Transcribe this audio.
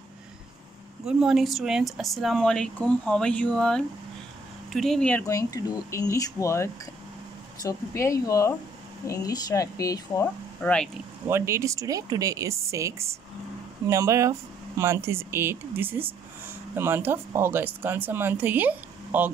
Good morning students. Assalamu alaikum. How are you all? Today we are going to do English work. So prepare your English page for writing. What date is today? Today is 6. Number of month is 8. This is the month of August. कौन सा month है ये?